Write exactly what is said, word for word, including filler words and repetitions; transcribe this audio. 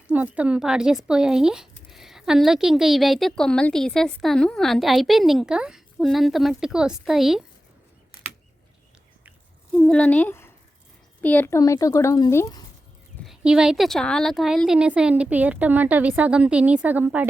మొత్తం పాడు చేసిపోయాయి. అందులోకి ఇంకా ఇవి అయితే కొమ్మలు తీసేస్తాను, అంటే అయిపోయింది, ఇంకా ఉన్నంత మట్టుకు వస్తాయి. ఇందులోనే పియర్ టొమాటో కూడా ఉంది. ఇవైతే చాలా కాయలు తినేసాయండి పియర్ టమాటో. అవి సగం తిని సగం పడే.